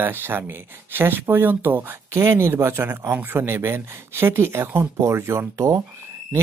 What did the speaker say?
স্বামী। শেষ পর্যন্ত কে নির্বাচনে অংশ নেবেন সেটি এখন পর্যন্ত।